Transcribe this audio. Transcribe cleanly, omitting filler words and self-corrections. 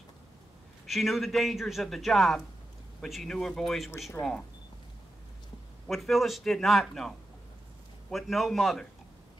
She knew the dangers of the job, but she knew her boys were strong. What Phyllis did not know, what no mother,